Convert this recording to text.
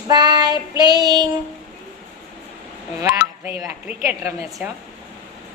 ભાઈ પ્લેઇંગ. વાહ ભાઈ વાહ, ક્રિકેટ રમે છે હો.